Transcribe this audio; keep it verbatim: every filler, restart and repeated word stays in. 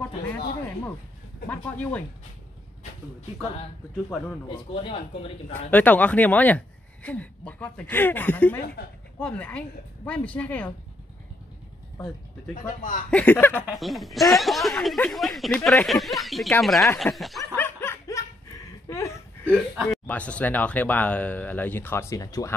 គាត់តាណាទៀតទេមើលបាត់គាត់យូរហើយ ទីគាត់ទៅជួយគាត់នោះនោះ ស្គួរនេះបានគុំរីកចម្រើន អើយទៅអស់គ្នាហ្មងញ៉ា បើគាត់ទៅជួយគាត់ហ្នឹងមែនគាត់ម្នាក់ឯងវាយមិនឈ្នះគេហ៎ ទៅជួយគាត់ នេះប្រេនេះកាមេរ៉ាបាទសួស្តីអ្នកនរគ្នាបាទឥឡូវយើងថតស៊ីណាជក់។